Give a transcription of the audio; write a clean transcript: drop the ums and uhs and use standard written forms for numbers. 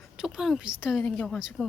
쪽파랑 비슷하게 생겨가지고.